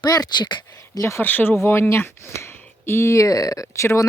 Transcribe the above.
Перчик для фарширування. І червоне.